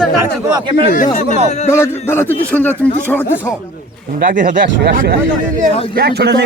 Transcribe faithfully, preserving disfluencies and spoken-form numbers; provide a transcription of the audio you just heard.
বেলা বেলাতে দুশো না, তুমি দুশো দিছ। তুমি ডাক দিছো একশো একশো একশো।